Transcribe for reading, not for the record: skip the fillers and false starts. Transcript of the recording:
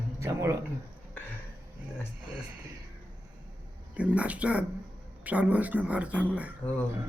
त्यामुळं जास्त असते. ते नाश्ता चालू असणं फार चांगलं आहे. हो.